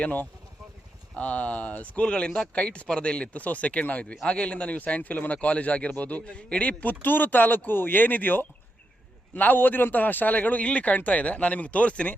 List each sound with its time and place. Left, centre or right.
0.0 s a man's voice: left